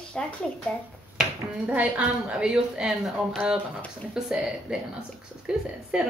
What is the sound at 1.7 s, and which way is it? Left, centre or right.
A woman's voice, right.